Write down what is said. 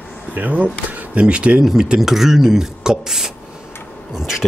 Ja, nämlich den mit dem grünen Kopf. Und